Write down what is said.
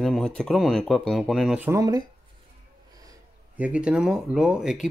Tenemos este cromo en el cual podemos poner nuestro nombre. Y aquí tenemos los equipos.